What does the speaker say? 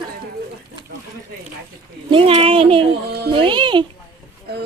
นี่ไง นี่ นี่